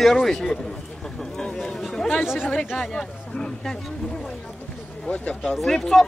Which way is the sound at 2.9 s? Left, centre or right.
Centre.